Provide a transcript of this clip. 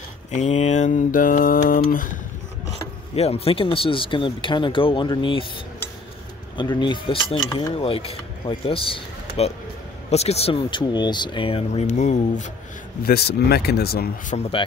And yeah, I'm thinking this is going to kind of go underneath this thing here, like this. But let's get some tools and remove this mechanism from the back.